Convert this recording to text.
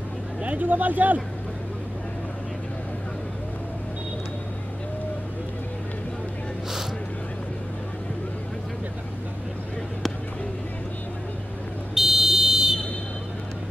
ଜାଣିଛୁ ଗୋପାଳ, ଚାଲ।